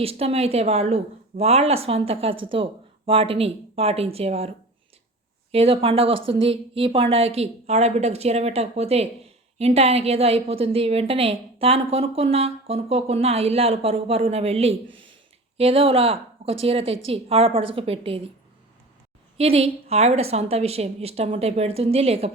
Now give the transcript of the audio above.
ఇష్టమైతే వాళ్ళు వాళ్ళ స్వంత ఖర్చుతో వాటిని పాటించేవారు. ఏదో పండగ వస్తుంది, ఈ పండగకి ఆడబిడ్డకు చీర పెట్టకపోతే ఇంటాయనకి ఏదో అయిపోతుంది, వెంటనే తాను కొనుక్కున్నా కొనుక్కోకున్నా ఇల్లాలు పరుగు పరుగున వెళ్ళి ఏదోలా ఒక చీర తెచ్చి ఆడపడుచుకు పెట్టేది. ఇది ఆవిడ సొంత విషయం, ఇష్టం ఉంటే పెడుతుంది, లేకపోతే.